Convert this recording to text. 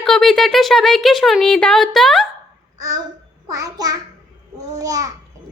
কবিতাটা সবাইকে শুনিয়ে দাও তো। আম পাতা।